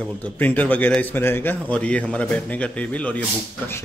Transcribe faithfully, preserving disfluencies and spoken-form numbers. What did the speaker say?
बोलते हैं प्रिंटर वगैरह इसमें रहेगा। और ये हमारा बैठने का टेबल और ये बुक का।